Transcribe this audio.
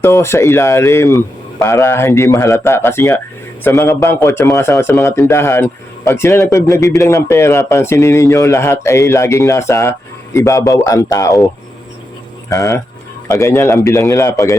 Sa ilalim para hindi mahalata. Kasi nga sa mga bangko at sa mga tindahan, pag sila nagbibilang ng pera, pansinin ninyo, lahat ay laging nasa ibabaw ang tao. Ha? Pag ganyan ang bilang nila, pag